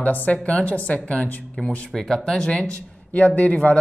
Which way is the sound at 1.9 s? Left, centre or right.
Centre.